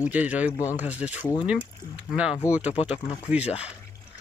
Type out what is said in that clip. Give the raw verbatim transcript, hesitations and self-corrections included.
Úgy egyre jobban kezdett fújni. Nem volt a pataknak vize.